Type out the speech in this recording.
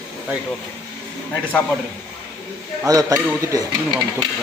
Right, okay. Night சாப்பாடு இருக்குது. அதை தயிர் ஊற்றிட்டு மீன் குழம்பு தொட்டு.